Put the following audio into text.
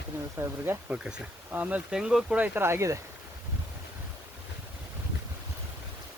ಸಾಹೇಬ್ರಿಗೆ. Okay sir. ಆಮೇಲೆ ತೆಂಗು ಕೂಡ ಈ ಥರ ಆಗಿದೆ.